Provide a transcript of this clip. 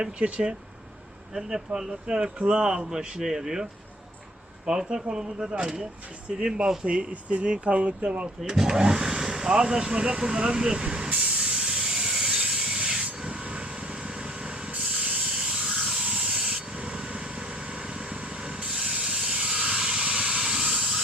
Hem keçe hem de parlatma ve kılağı alma işine yarıyor. Balta konumunda da aynı. İstediğin baltayı, istediğin kalınlıkta baltayı ağız açmada kullanabiliyorsun.